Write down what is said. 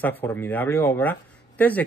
Esta formidable obra desde